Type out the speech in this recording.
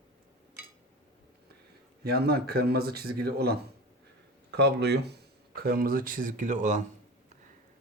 Yandan kırmızı çizgili olan kabloyu kırmızı çizgili olan.